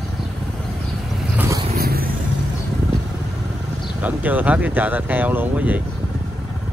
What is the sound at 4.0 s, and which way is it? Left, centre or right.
Speech, centre.